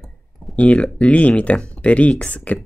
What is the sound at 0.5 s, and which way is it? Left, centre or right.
Speech, left.